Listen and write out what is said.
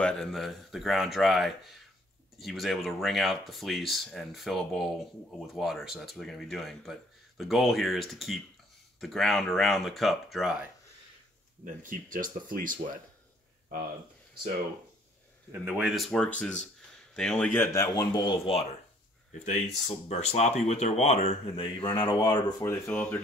Wet and the ground dry, he was able to wring out the fleece and fill a bowl with water. So that's what they're going to be doing. But the goal here is to keep the ground around the cup dry and then keep just the fleece wet. And the way this works is they only get that one bowl of water. If they are sloppy with their water and they run out of water before they fill up their